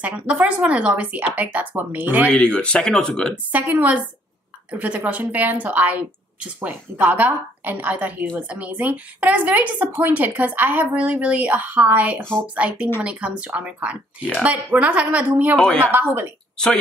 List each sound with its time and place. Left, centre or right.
0.0 s a woman's voice: centre
2.3 s speech: centre
3.5 s a woman's voice: right
15.5 s speech: centre
15.8 s a woman's voice: right